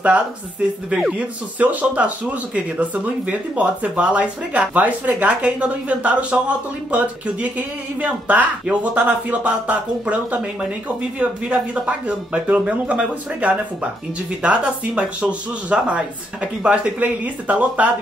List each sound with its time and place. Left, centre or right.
0.8 s speech: centre